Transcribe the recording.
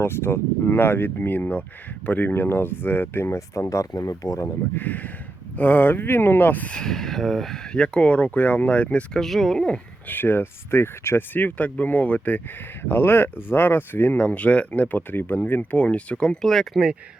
Просто на відмінно порівняно з тими стандартними боронами. Він у нас якого року, я вам навіть не скажу, ну, ще з тих часів, так би мовити. Але зараз він нам вже не потрібен. Він повністю комплектний.